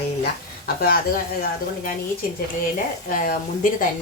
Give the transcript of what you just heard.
ഇല്ല. അപ്പോൾ അതുകൊണ്ട് ഞാൻ ഈ ചീനച്ചട്ടിയിൽ മുന്തിരി തന്നെ.